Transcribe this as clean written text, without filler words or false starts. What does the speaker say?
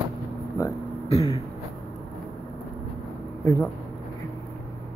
But there's not.